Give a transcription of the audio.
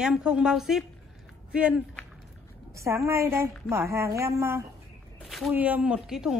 Em không bao ship. Phiên sáng nay đây mở hàng em khui một cái thùng.